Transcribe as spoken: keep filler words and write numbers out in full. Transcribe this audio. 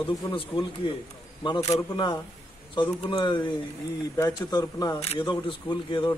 చదువుకున్న స్కూల్కి మన తరపున, చదువుకున్న ఈ బ్యాచ్ తరపున ఏదో ఒకటి స్కూల్కి ఏదో.